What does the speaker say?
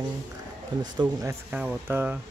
ស្ទូង excavator។